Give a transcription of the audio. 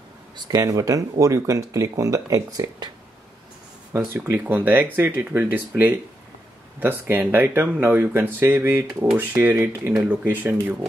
scan button, or you can click on the exit. Once you click on the exit, it will display the scanned item. Now you can save it or share it in a location you want.